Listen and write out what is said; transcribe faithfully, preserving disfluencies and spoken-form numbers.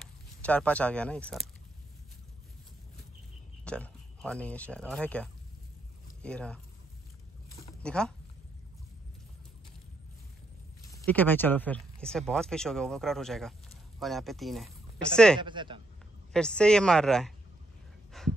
चार पाँच आ गया ना एक साथ। चल और नहीं है शायद, और है क्या? ये रहा, दिखा। ठीक है भाई चलो फिर, इससे बहुत फिश हो गया, ओवरक्राउड हो जाएगा। और यहाँ पे तीन है। फिर से फिर से ये मार रहा है।